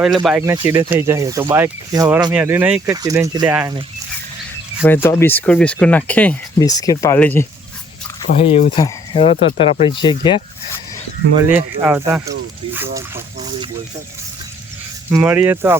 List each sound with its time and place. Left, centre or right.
0.3 s speech: centre
4.8 s speech: centre
5.0 s speech: centre
8.3 s speech: left
11.5 s speech: centre
15.1 s speech: centre